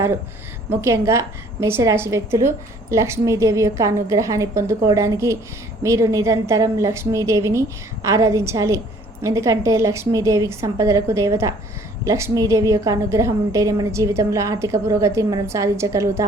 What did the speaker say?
ముఖ్యంగా మేషరాశి వ్యక్తులు లక్ష్మీదేవి యొక్క అనుగ్రహాన్ని పొందుకోవడానికి మీరు నిరంతరం లక్ష్మీదేవిని ఆరాధించాలి. ఎందుకంటే లక్ష్మీదేవి సంపదలకు దేవత. లక్ష్మీదేవి యొక్క అనుగ్రహం ఉంటేనే మన జీవితంలో ఆర్థిక పురోగతి మనం సాధించగలుగుతాం.